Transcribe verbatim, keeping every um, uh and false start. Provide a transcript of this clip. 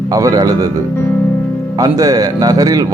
அவர் அழுதது. அந்த நகரில்.